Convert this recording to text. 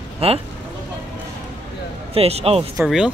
Huh? Fish? Oh, for real?